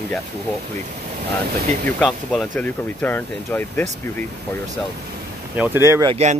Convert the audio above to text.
Get through, hopefully, and to keep you comfortable until you can return to enjoy this beauty for yourself. You know, today we're again